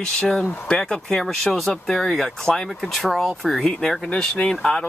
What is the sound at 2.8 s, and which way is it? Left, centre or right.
Speech, centre.